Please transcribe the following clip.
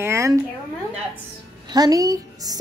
And caramel nuts. Honey.